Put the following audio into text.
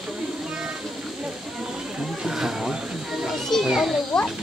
See on the what?